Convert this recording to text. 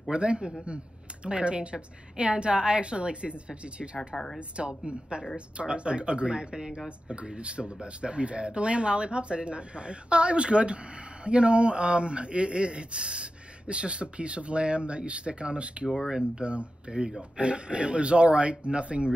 Were they? Mm-hmm. Okay. Plantain chips. And I actually like Seasons 52 tartare is still better as far as my opinion goes. Agreed. It's still the best that we've had. The lamb lollipops I did not try. It was good. You know, it's just a piece of lamb that you stick on a skewer, and there you go. It was all right. Nothing.